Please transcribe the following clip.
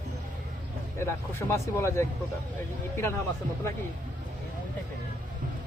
রাক্ষসে মাছই বলা যায় এক প্রকার, এই পিরানহা মাছের মতো নাকি? ওই টাইপের।